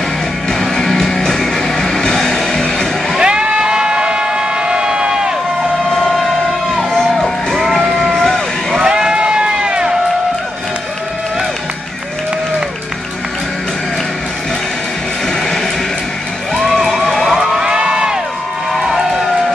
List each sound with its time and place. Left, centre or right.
0.5 s music: centre
3.2 s siren: right
5.9 s siren: centre
7.2 s music: centre
7.8 s a sound: centre
8.1 s vehicle: centre
8.8 s a sound: right
16.5 s emergency vehicle: centre
17.6 s crowd: right
18.7 s vehicle: centre